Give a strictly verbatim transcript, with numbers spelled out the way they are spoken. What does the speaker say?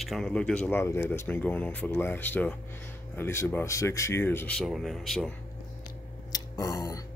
Kind of look, there's a lot of that that's been going on for the last uh, at least about six years or so now. So, um.